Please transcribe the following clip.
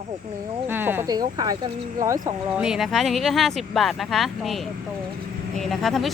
6 นิ้ว ปกติเขาขายกัน100-200 นี่นะคะ อย่างนี้ก็50 บาทนะคะ นี่ โต นี่นะคะท่านผู้